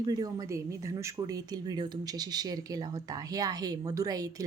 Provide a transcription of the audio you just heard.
व्हिडिओमध्ये मी धनुषकोडी येथील व्हिडिओ तुमच्याशी शेअर केला होता. हे आहे मदुराई येथील.